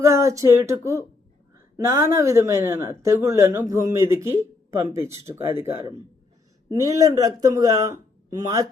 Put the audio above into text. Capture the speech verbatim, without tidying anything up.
చేయుటకు, నానా విధమైన తెగుళ్లను భూమి మీదకి పంపించుటకు అధికారం, నీళ్లను రక్తముగా మార్చ.